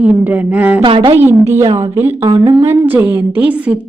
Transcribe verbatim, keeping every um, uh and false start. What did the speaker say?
வட இந்தியாவில் அனுமன் ஜெயந்தி.